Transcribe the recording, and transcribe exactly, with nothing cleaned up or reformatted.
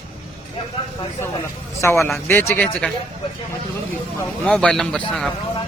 सव्वा लाख. द्यायचे घ्यायचं काय? मोबाईल नंबर सांगा.